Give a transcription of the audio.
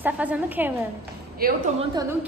Tá fazendo o quê, mano? Eu tô montando um